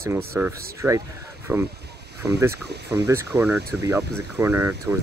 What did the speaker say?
Single surf straight from this corner to the opposite corner towards.